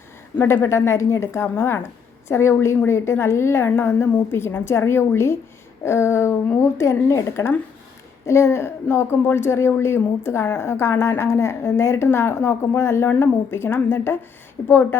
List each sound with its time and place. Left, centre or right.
0.4 s a woman's voice: left